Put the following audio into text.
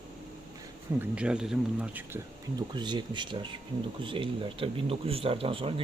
Güncel dedim, bunlar çıktı. 1970'ler, 1950'ler. Tabii 1900'lerden sonra.